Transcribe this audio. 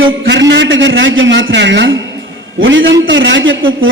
ಕರ್ನಾಟಕ ರಾಜ್ಯ ಮಾತ್ರ ಅಲ್ಲ, ಉಳಿದಂಥ ರಾಜ್ಯಕ್ಕೂ ಕೂಡ.